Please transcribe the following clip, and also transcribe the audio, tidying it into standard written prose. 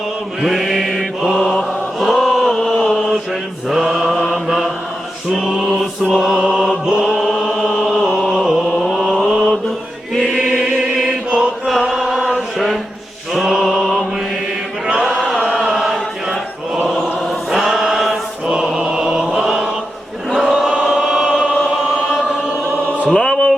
Ми положим за нашу свободу і покажем, що ми браття козацького роду. Слава.